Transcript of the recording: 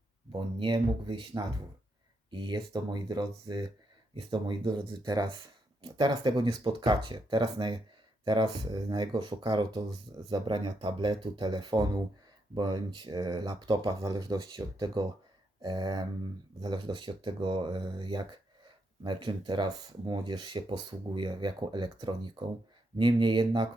Bo nie mógł wyjść na dwór. I jest to, moi drodzy, teraz tego nie spotkacie. Teraz najgorszą karą to zabrania tabletu, telefonu bądź laptopa, w zależności od tego, czym teraz młodzież się posługuje, jaką elektroniką. Niemniej jednak.